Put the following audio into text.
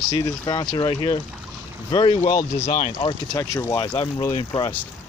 See this fountain right here? Very well designed, architecture-wise. I'm really impressed.